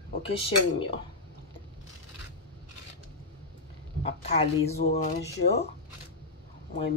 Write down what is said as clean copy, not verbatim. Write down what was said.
Ok, cheri m yo. M ap kale zoranj yo. Mwen.